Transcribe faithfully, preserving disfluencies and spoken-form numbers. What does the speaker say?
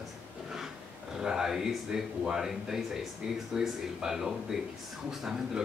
Raíz de cuarenta y seis. Esto es el valor de x. Justamente lo